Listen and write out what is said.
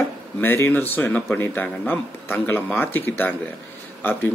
மெரினர்ஸும் என்ன பண்ணிட்டாங்கன்னா தங்களை மாத்திக்கிட்டாங்க அப்படின்னு.